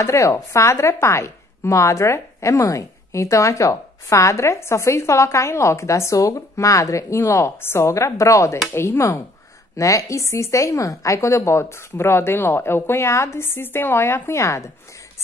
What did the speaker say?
Father, ó. Father é pai, mother é mãe. Então, aqui, ó, father, só fez colocar in-law, que dá sogro, mother, in-law, sogra, brother é irmão, né? E sister é irmã. Aí, quando eu boto brother-in-law é o cunhado e sister-in-law é a cunhada.